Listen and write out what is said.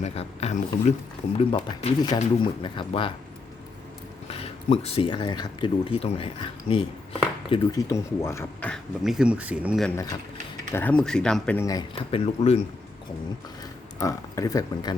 นะครับผมลืมบอกไปวิธีการดูหมึกนะครับว่า หมึกสีอะไรครับ จะดูที่ตรงไหนอ่ะนี่ จะดูที่ตรงหัวครับอ่ะแบบนี้คือหมึกสีน้ำเงินนะครับ แต่ถ้าหมึกสีดำเป็นยังไง ถ้าเป็นลูกลื่นของ Artifact เหมือนกัน